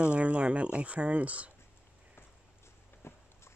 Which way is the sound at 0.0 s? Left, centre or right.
Right.